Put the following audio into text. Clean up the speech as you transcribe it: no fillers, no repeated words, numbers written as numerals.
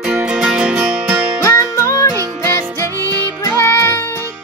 One morning past daybreak.